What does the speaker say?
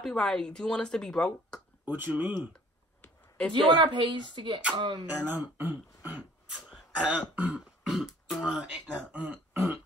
Copyright. Do you want us to be broke? What you mean? Do you want our page to get And I'm.